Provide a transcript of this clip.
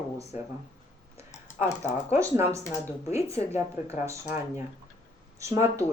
Морозива. А також нам знадобиться для прикрашання шматочок.